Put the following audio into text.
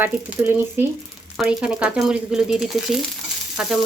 বাটিতে তুলে নিছি। পরে এখানে কাঁচামরিচগুলো দিয়ে দিতেছি। কাঁচামরিচ।